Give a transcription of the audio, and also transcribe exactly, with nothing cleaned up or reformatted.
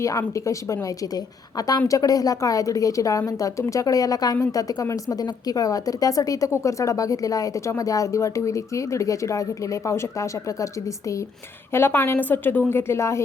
आमटी कशी बनवायची ते. आता आमच्याकडे ह्याला काळ्या दिडग्याची डाळ म्हणतात, तुमच्याकडे याला काय म्हणतात ते कमेंट्समध्ये नक्की कळवा. तर त्यासाठी इथं कुकरचा डबा घेतलेला आहे, त्याच्यामध्ये अर्धी वाटी होईल की दिडग्याची डाळ घेतलेली आहे. पाहू शकता अशा प्रकारची दिसते ही. ह्याला पाण्यानं स्वच्छ धुवून घेतलेला आहे.